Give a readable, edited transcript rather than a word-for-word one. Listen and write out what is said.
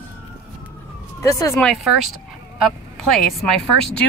This is my first place, my first dew